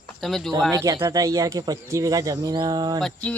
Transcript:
તમે જોવા તમે કહેતા હતા યાર કે 25 વીઘા જમીન. 25.